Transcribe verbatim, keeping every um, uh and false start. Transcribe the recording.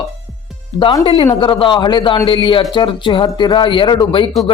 ದಾಂಡೇಲಿ ನಗರದ ಹಳೆ ದಾಂಡೇಲಿಯ ಚರ್ಚ್ ಹತ್ತಿರ ಎರಡು ಬೈಕುಗಳು.